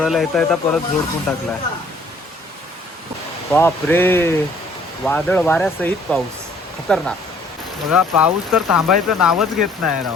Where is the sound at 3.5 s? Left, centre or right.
Centre.